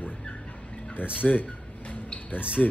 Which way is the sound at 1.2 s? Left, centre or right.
Left.